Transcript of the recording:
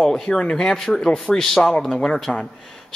Here in New Hampshire, it'll freeze solid in the wintertime.